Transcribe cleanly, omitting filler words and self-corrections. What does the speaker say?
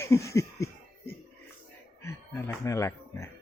น่ารักน่ารักนะ